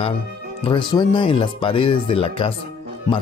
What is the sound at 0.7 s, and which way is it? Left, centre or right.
Speech, centre.